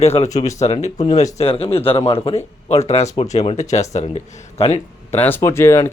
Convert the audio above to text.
కాల్లో చూపిస్తారండి. పుంజు నచ్చితే కనుక మీరు ధర మాడుకొని వాళ్ళు ట్రాన్స్పోర్ట్ చేయమంటే చేస్తారండి. కానీ ట్రాన్స్పోర్ట్ చేయడానికి.